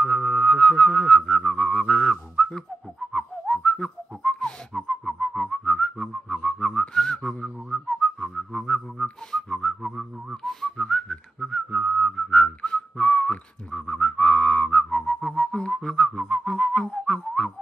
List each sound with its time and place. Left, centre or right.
0.0 s music: centre
1.7 s whistling: centre
4.7 s whistle: centre
5.2 s whistling: centre
5.7 s whistling: left
6.9 s whistling: centre
10.4 s whistling: centre
10.8 s whistling: centre
11.3 s whistling: centre
12.3 s whistling: left
15.3 s music: centre
17.0 s whistling: left